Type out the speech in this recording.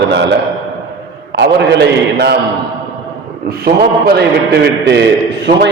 அதனால அவர்களை நாம் சுமப்பதை விட்டுவிட்டு சுமை.